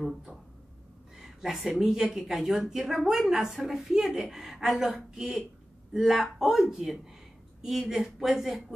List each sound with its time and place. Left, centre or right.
1.2 s a woman's voice: centre